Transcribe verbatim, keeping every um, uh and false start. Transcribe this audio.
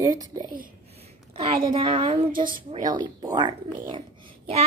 Do today? I don't know. I'm just really bored, man. Yeah.